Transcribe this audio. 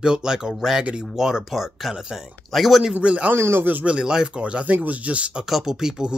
Built like a raggedy water park kind of thing. Like it wasn't even really, I don't even know if it was really lifeguards. I think it was just a couple people who